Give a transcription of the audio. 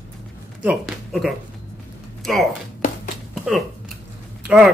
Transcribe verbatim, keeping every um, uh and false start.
Oh, okay. Oh. All right.